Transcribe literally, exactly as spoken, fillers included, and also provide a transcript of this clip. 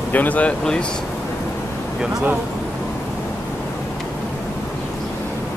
Get on this side, please. Get on this side.